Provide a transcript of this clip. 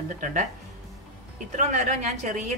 വെന്തിട്ടുണ്ട്. ഇത്രയും നേരം ഞാൻ ചെറിയ